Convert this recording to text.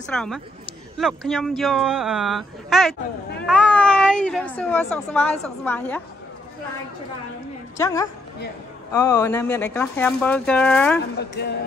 ស្រោមហ៎លោកខ្ញុំយក Hey Hi រកសួរសុខសប្បាយសុខសប្បាយហ៎ ផ្លែច្រើន ចឹងហ៎អូណាមានអីខ្លះ hamburger Hamburger.